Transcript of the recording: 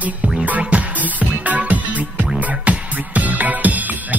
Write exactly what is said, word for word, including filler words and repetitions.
(no speech)